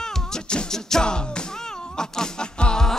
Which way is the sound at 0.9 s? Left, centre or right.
Centre.